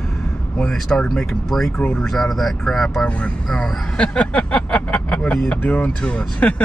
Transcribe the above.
When they started making brake rotors out of that crap, I went, oh, what are you doing to us?